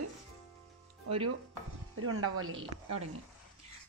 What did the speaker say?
ഒരു ഉണ്ട പോലെ തുടങ്ങി.